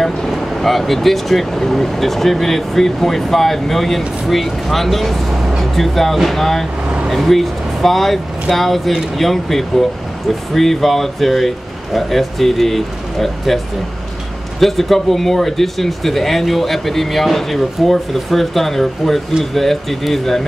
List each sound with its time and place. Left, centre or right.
0.0 s speech: centre
14.6 s speech: centre